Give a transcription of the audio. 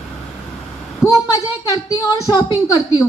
खूब मजे करती हूँ और शॉपिंग करती हूँ।